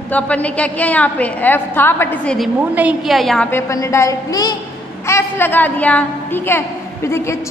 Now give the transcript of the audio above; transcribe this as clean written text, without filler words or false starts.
तो अपन ने क्या किया, यहाँ पे F था बट इसे रिमूव नहीं किया, यहाँ पे अपन ने डायरेक्टली S लगा दिया, ठीक है। फिर देखिए।